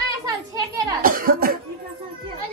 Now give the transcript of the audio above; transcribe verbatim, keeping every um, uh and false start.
साल छेकेर।